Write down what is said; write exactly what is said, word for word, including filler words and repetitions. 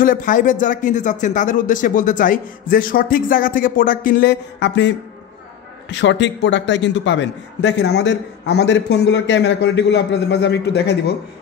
আসলে five S যারা কিনতে চাচ্ছেন তাদের উদ্দেশ্যে বলতে চাই যে সঠিক জায়গা থেকে প্রোডাক্ট কিনলে আপনি সঠিক প্রোডাক্টটাই কিন্তু পাবেন। দেখেন আমাদের আমাদের ফোনগুলোর ক্যামেরা কোয়ালিটিগুলো আপনাদের মাঝে আমি একটু দেখা দিব।